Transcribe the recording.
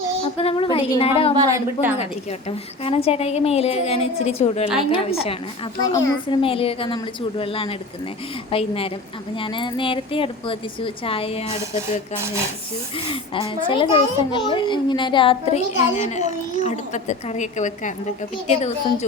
അപ്പോൾ നമ്മൾ വൈകുന്നേരം ആകുമ്പോൾ അടുപ്പൊന്ന് കത്തിക്കും കേട്ടോ. കാരണം ചേട്ടായിക്ക് മേല് കഴുകാൻ ഇച്ചിരി ചൂടുവെള്ളമൊക്കെ ആവശ്യമാണ്. അപ്പോൾ അമ്മൂസിന് മേല് കഴുകാൻ നമ്മൾ ചൂടുവെള്ളമാണ് എടുക്കുന്നത് വൈകുന്നേരം. അപ്പോൾ ഞാൻ നേരത്തെ അടുപ്പ് കത്തിച്ചു, ചായ അടുപ്പത്ത് വെക്കാമെന്ന് വിചാരിച്ചു. ചില ദിവസങ്ങളിൽ ഇങ്ങനെ രാത്രി ഞാൻ അടുപ്പത്ത് കറിയൊക്കെ വെക്കാറുണ്ട് കേട്ടോ. പിറ്റേ ദിവസം.